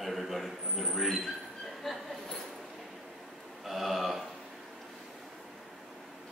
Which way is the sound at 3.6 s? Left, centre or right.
Centre.